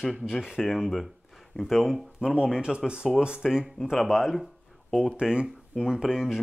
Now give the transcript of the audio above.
De renda. Então, normalmente as pessoas têm um trabalho ou têm um empreendimento.